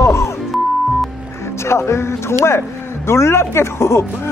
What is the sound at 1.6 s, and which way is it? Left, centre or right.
Speech, left.